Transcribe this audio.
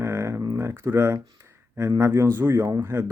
które nawiązują.